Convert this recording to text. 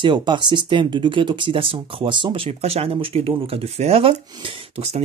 Par système de degré d'oxydation croissant باش ما يبقاش عندنا مشكل dans le cas de fer. Donc c'est un.